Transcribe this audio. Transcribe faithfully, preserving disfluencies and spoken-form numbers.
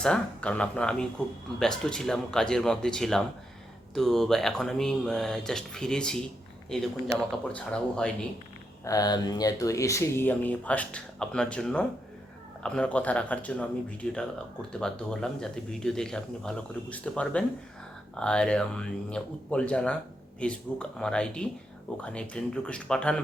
কারণ আপনার আমি খুব ব্যস্ত ছিলাম, কাজের মধ্যে ছিলাম। তো এখন আমি জাস্ট ফিরেছি। এই দেখুন, জামা কাপড় ছাড়াও হয়নি। তো এসেই আমি ফার্স্ট আপনার জন্য, আপনার কথা রাখার জন্য আমি ভিডিওটা করতে বাধ্য হলাম, যাতে ভিডিও দেখে আপনি ভালো করে বুঝতে পারবেন। আর উৎপল জানা ফেসবুক আমার আইডি, ওখানে ফ্রেন্ড রিকোয়েস্ট পাঠান।